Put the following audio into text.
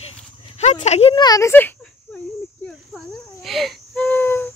Ha, cha·gen ma, anase.